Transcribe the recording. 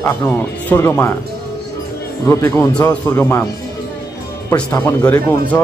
आफ्नो स्वर्गमा रोपेको हुन्छ, स्वर्गमा प्रतिस्थापन गरेको हुन्छ।